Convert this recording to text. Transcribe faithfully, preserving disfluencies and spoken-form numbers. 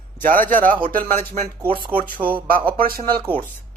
যারা যারা hotel management course করছো বা অপারেশনাল কোর্স।